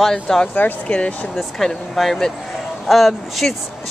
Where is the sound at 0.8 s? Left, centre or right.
Left.